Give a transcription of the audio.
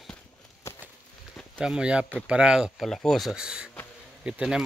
Estamos ya preparados para las fosas. Aquí tenemos.